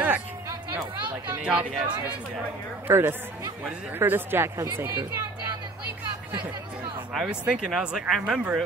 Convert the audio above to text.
Jack. No, but like the name that he has, it isn't Jack. Curtis. What is it? Curtis Jack Hunsaker. I was thinking, I was like, I remember it.